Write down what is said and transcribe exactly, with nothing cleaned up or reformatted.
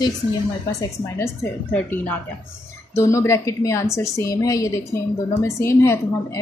Six, ये हमारे पास x minus thirteen आ गया। दोनों ब्रैकेट में आंसर सेम है, ये देखें इन दोनों में सेम है, तो हम।